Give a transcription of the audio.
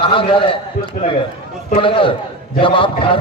कहाँ घर है? पुष्पनगर। पुष्पनगर। जब आप घर